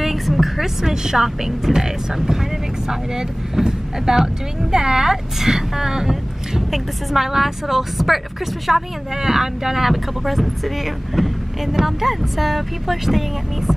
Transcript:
Doing some Christmas shopping today, so I'm kind of excited about doing that. I think this is my last little spurt of Christmas shopping, and then I'm done. I have a couple presents to do, and then I'm done. So people are staring at me, so